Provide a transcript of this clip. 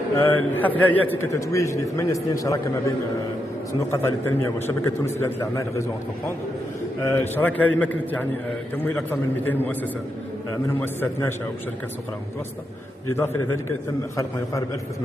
الحفل يأتي كتتويج ل8 سنين شراكة ما بين صندوق قطر للتنمية وشبكة تونس لريادة الأعمال Réseau Entreprendre. الشراكة هذه مكنت يعني تمويل أكثر من 200 مؤسسة، منهم مؤسسات ناشئة وشركات صغرى ومتوسطه. بالإضافة إلى ذلك تم خلق ما يقارب 1800.